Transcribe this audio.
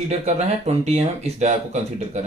कर रहे हैं, 20 mm इस डाया को कंसीडर कर रहे हैं।